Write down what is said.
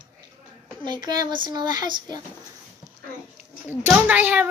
My grandma's and all that. Hi, Sophia. Hi. Don't I have